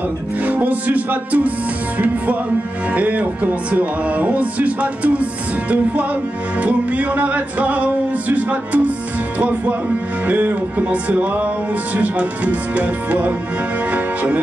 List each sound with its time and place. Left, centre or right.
0.5 s music: right
2.9 s music: right